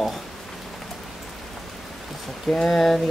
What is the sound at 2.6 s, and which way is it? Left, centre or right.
Speech, centre.